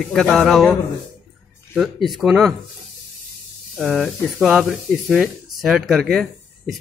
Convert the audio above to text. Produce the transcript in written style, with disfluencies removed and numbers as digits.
दिक्कत आ रहा हो तो इसको ना, इसको आप इसमें सेट करके। इस।